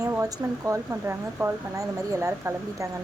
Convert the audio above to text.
Watchman கால் பண்ணுறாங்க. கால் பண்ணால் இந்த மாதிரி எல்லோரும் கிளம்பிட்டாங்க.